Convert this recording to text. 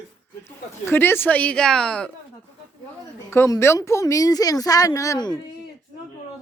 그래서 이가 그 명품 인생 사는.